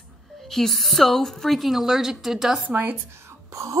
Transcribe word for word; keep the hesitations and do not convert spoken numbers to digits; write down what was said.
He's so freaking allergic to dust mites. Poor.